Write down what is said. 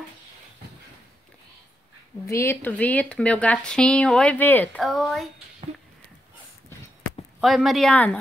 Vitor, Vitor, meu gatinho. Oi, Vitor. Oi. Oi, Mariana.